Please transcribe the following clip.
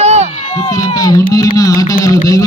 ಕೂತಿರುವಂತಹ ಹುನ್ನೂರಿನ ಆಟಗಾರರು ದಯವಿಟ್ಟು.